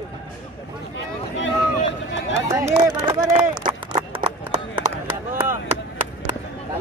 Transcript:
बरोबर आहे.